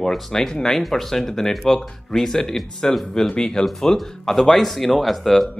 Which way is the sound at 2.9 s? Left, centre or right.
Left.